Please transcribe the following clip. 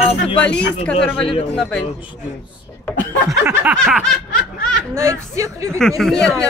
Футболист, которого любит Аннабель. Она их всех любит, не Нет,